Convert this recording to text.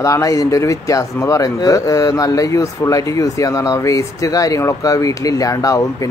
അതാണ് ഇതിന്റെ ഒരു വ്യത്യാസം എന്ന് പറയുന്നത്. നല്ല യൂസ്ഫുള്ളായിട്ട് യൂസ് ചെയ്യാവുന്നതാണ്. വേസ്റ്റ് കാര്യങ്ങളൊക്കെ വീട്ടിലില്ലാണ്ടാവും. പിന്നെ.